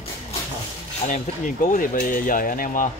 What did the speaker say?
Anh em thích nghiên cứu thì bây giờ anh em.